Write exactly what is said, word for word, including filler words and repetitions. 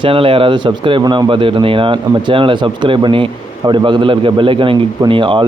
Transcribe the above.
சேனலை யாராவது சப்ஸ்கிரைப் பண்ணாமல் பார்த்துக்கிட்டு இருந்தீங்கன்னா நம்ம சேனலை சப்ஸ்கிரைப் பண்ணி அப்படி பக்கத்தில் இருக்க பெல் ஐக்கானை கிளிக் பண்ணி ஆல்.